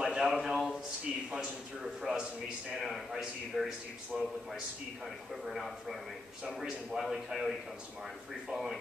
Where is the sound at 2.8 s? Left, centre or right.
Centre.